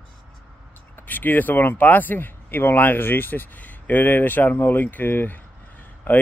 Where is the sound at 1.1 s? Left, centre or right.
Left.